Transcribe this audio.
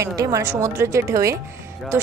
মানে সমুদ্রের যে ঢেউয়ে, তো।